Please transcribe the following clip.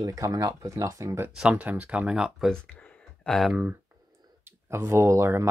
Coming up with nothing, but sometimes coming up with a vole or a